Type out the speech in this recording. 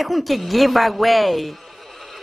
Έχουν και giveaway.